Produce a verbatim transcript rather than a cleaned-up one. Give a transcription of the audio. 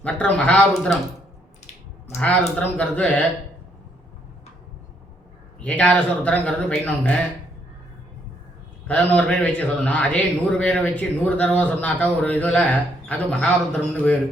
மற்றும் மகாருத்ரம், மகாருத்ரம்ங்கிறது ஏகாதச ருத்ரங்கிறது பதினொன்று, பதினோரு பேர் வச்சு சொல்லணும். அதே நூறு பேரை வச்சு நூறு தடவை சொன்னாக்கா ஒரு இதில் அது மகாருத்ரம்னு பேர்.